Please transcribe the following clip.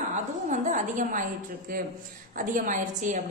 அதுவும் வந்து அதிகமாயிட்டு இருக்கு, அதிகமாயிருச்சு.